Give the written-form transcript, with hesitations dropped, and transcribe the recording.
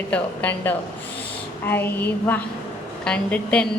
കേട്ടോ. കണ്ടോ, അയ്വാ, കണ്ടിട്ട്.